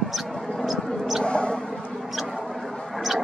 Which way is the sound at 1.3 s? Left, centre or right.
Left.